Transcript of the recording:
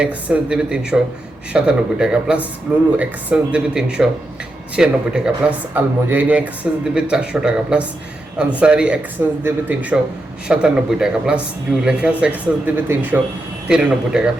Exchange দেবে 397 টাকা plus, লুলু এক্সচেঞ্জ দেবে 396 টাকা প্লাস, আল মোজাইনি এক্সচেঞ্জ দেবে 400 টাকা প্লাস, আনসারি এক্সচেঞ্জ দেবে 397 টাকা প্লাস, জুলেখাস এক্সচেঞ্জ দেবে 393 টাকা।